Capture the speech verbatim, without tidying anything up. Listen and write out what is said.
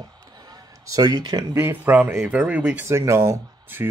So you can be from a very weak signal to